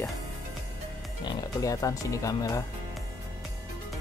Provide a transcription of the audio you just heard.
Ya, nggak kelihatan sini kamera.